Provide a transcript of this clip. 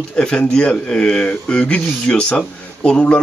Efendi'ye övgü düzüyorsam, onurlanıp.